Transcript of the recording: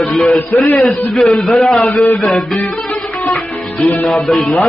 Lê serê sibê li ber avê vebî, ji dîna bejna.